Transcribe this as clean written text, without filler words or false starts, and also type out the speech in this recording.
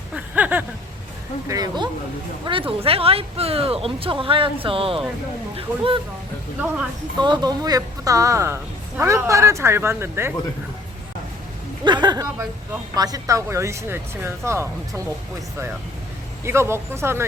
그리고 우리 동생 와이프 엄청 하얗죠? 너무 맛있어. 너 너무 예쁘다. 화면빨을 잘 봤는데? 맛있어, 맛있어. 맛있다고 연신 외치면서 엄청 먹고 있어요. 이거 먹고서는.